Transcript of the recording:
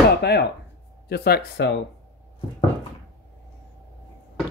pop out, just like so.